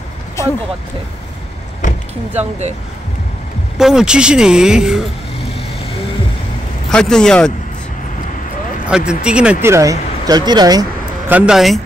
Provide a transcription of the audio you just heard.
토할 것 같아. 긴장돼. 뻥을 치시니. 하여튼 야, 하여튼 뛰기나 뛰라. 잘 뛰라. 간다.